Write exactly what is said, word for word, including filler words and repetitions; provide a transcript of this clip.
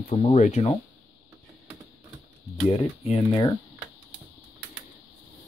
From original. Get it in there.